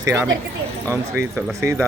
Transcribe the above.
Om Shri Tulsidas.